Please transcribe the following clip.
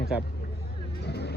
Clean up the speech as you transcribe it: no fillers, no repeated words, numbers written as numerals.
ครับ